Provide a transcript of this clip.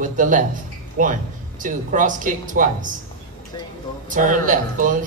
With the left. 1, 2, cross kick twice. Turn left, full.